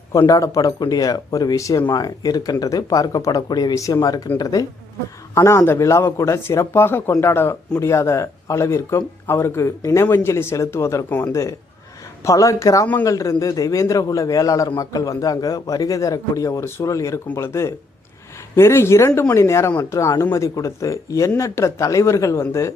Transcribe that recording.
கொண்டாடப்படக்கூடிய ஒரு விஷயமா இருக்கின்றது, பார்க்கப்படக்கூடிய விஷயமா இருக்கின்றது. ஆனால் அந்த விழாவை கூட சிறப்பாக கொண்டாட முடியாத அளவிற்கும் அவருக்கு நினைவஞ்சலி செலுத்துவதற்கும் வந்து பல கிராமங்களிலிருந்து தேவேந்திரகுல வேளாளர் மக்கள் வந்து அங்கே வருகை தரக்கூடிய ஒரு சூழல் இருக்கும் பொழுது வெறும் 2 மணி நேரம் மட்டும் அனுமதி கொடுத்து எண்ணற்ற தலைவர்கள் வந்து